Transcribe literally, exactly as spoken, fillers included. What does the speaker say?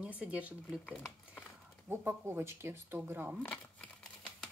Не содержит глютен. В упаковочке сто грамм.